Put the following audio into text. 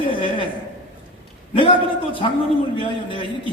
내가 그래도 장로님을 위하여 내가 이렇게.